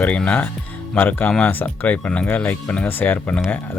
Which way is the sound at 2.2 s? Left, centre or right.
Left.